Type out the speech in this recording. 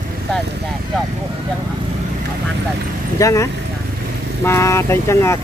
ទៅតែជាប់លក់អញ្ចឹងអត់បានទៅ អញ្ចឹងហ៎មកតែអញ្ចឹង។